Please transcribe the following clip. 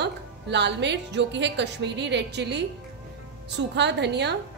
लाल मिर्च जो कि है कश्मीरी रेड चिली, सूखा धनिया।